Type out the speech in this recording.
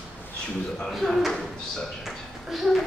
She was uncomfortable with the subject.